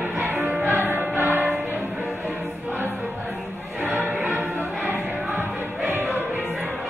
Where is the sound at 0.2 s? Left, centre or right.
Right.